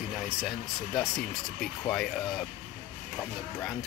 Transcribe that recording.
So that seems to be quite a prominent brand.